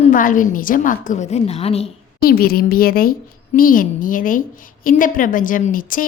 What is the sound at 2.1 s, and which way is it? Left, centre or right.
A woman's voice, left.